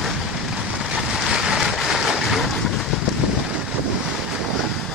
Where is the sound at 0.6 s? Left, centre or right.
Centre.